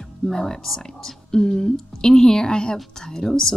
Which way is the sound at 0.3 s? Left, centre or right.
Centre.